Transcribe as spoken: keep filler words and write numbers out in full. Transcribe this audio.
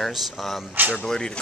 Um, their ability to